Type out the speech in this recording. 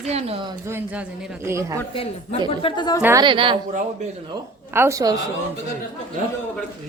જોઈને જાજે નિરાંતે. એ હા. કોટ પહેર લે. મારે કોટ પહેરતા જાવ. ના રે ના. આવો બે જણા હો. આવશું આવશું.